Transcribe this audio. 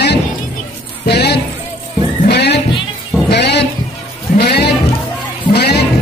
तळ्यात, मळ्यात, तळ्यात, मळ्यात, मळ्यात.